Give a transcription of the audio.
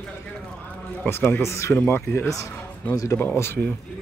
Ich weiß gar nicht, was das für eine Marke hier ist. Ne, sieht aber aus wie.